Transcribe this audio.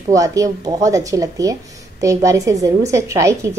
आती है, बहुत अच्छी लगती है। तो एक बार इसे ज़रूर से ट्राई कीजिए।